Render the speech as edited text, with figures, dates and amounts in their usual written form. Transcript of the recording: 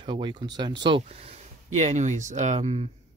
Why you concerned? So yeah, anyways.